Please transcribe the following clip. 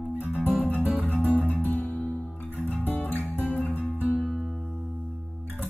(no speech)